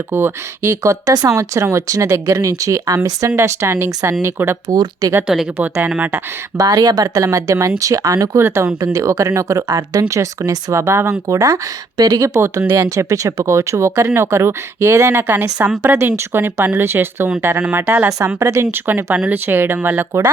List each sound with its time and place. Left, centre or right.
0.1 s speech: right
1.3 s speech: right
4.7 s speech: right
5.3 s speech: centre
6.6 s speech: right
18.3 s speech: right
18.7 s speech: right